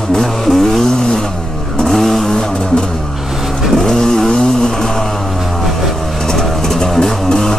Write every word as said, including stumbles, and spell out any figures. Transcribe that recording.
(no speech)